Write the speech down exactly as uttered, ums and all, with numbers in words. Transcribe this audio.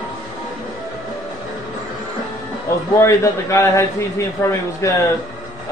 I was worried that the guy that had T N T in front of me was gonna.